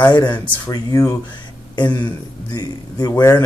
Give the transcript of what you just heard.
Guidance for you in the awareness.